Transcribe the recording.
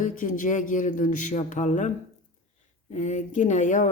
İkinciye geri dönüş yapalım. Yine yavaş.